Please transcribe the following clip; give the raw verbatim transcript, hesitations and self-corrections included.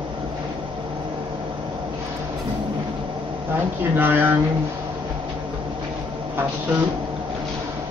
Thank you, Naomi. Pasu.